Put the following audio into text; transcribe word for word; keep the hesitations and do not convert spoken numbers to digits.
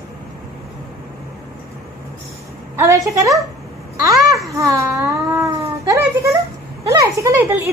अब ऐसे करो, आहा करो, ऐसे करो, चलो ऐसे करो, इधर।